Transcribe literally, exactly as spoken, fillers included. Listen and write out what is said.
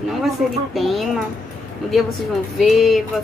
Não vai ser de tema. Um dia vocês vão ver,